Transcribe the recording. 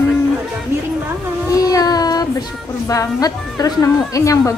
Harga miring banget. Iya, bersyukur banget. Terus nemuin yang bagus.